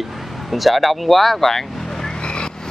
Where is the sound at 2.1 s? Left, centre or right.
Left.